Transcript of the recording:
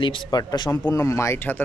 Sleeves পার্টটা সম্পূর্ণ মাইট হাতার।